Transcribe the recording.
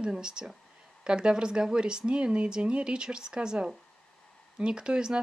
Неожиданностью, когда в разговоре с нею наедине Ричард сказал: «Никто из нас